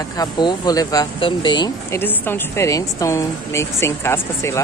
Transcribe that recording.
Acabou, vou levar também. Eles estão diferentes, estão meio que sem casca, sei lá.